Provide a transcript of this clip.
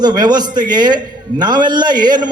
ವ್ಯವಸ್ಥೆಗೆ ನಾವೆಲ್ಲ ಏನು.